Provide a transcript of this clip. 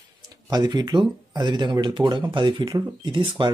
10 ఫీట్లు, అదేవిధంగా వెడల్పు కూడా 10 ఫీట్లు. ఇది స్క్వేర్.